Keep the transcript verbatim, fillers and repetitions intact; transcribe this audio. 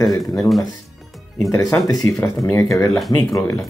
De tener unas interesantes cifras, también hay que ver las micro de las